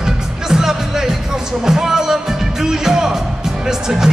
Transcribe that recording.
This lovely lady comes from Harlem, New York, Miss.